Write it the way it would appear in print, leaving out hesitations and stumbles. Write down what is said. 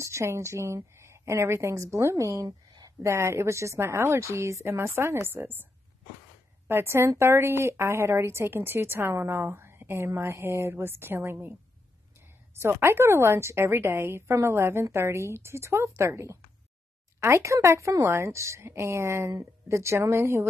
Changing and everything's blooming, that it was just my allergies and my sinuses. By 10:30, I had already taken 2 Tylenol and my head was killing me. So I go to lunch every day from 11:30 to 12:30. I come back from lunch and the gentleman who